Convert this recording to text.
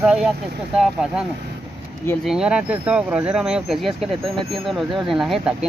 Sabía que esto estaba pasando. Y el señor antes todo grosero me dijo que sí, es que le estoy metiendo los dedos en la jeta. ¿Qué?